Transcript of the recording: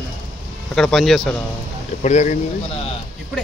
అక్కడ పనిచేస్తారా? ఎప్పుడు జరిగింది ఇది? ఇప్పుడే.